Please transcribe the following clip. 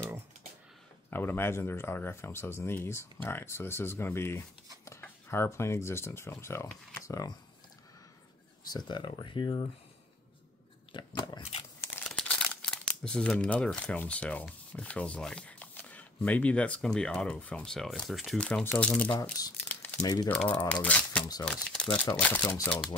So I would imagine there's autograph film cells in these. All right, so this is going to be Higher Plane Existence film cell. So set that over here. Yeah, that way. This is another film cell, it feels like. Maybe that's going to be auto film cell. If there's two film cells in the box, maybe there are autograph film cells. So that felt like a film cell as well.